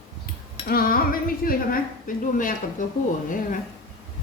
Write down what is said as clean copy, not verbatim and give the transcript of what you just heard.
อ๋อ ไม่มีชื่อใช่ไหม เป็นตัวแม่กับตัวผู้อย่างนี้ใช่ไหม